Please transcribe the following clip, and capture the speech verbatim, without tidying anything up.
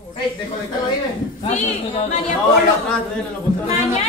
Ey, desconectalo ahí, ven. Sí, María Polo. Mañana.